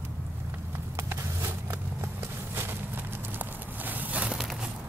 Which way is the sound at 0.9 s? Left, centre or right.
Right.